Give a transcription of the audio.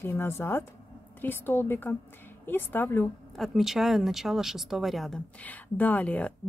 Назад 3 столбика и ставлю, отмечаю начало шестого ряда. Далее.